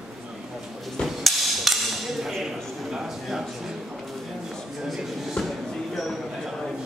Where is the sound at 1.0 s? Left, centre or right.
Centre.